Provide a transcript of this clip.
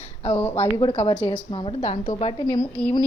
అవి కూడా కవర్ చేసుకున్నాం అనమాట. దాంతోపాటు మేము ఈవినింగ్.